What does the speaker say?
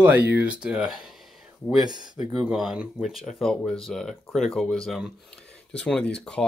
I used with the GooGone, which I felt was critical, was just one of these